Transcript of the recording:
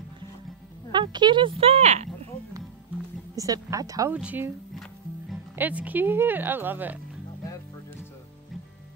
How cute is that? He said, I told you. It's cute. I love it. Not bad for just a.